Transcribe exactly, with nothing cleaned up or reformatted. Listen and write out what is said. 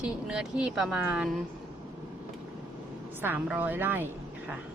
ที่เนื้อที่ประมาณ สามร้อย ไร่ค่ะ